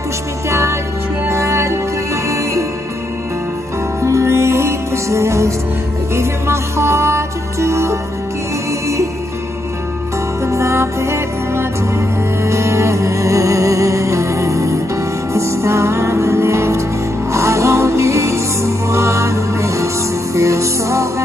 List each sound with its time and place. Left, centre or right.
0.5 s music: right
4.0 s music: right
10.4 s music: right